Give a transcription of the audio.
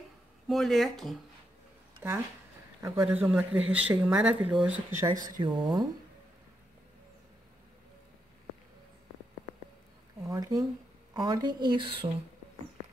Molhei aqui, tá? Agora, nós vamos naquele recheio maravilhoso que já esfriou. Olhem, olhem isso.